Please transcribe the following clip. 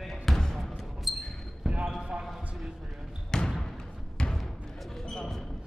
Jeg har det fejl, Mathias.